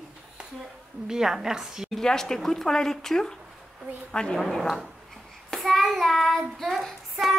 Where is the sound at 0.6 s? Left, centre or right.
Centre.